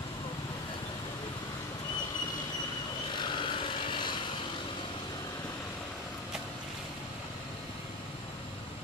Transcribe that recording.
(no speech)